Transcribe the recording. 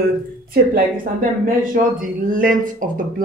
The tape like this and then measure the length of the blouse.